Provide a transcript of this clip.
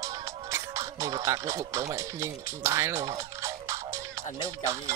Này mà tạc nó bục đổ mẹ nhưng đai luôn. Anh nếu chồng.